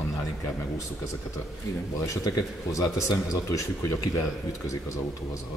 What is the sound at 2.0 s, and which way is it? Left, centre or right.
Speech, left.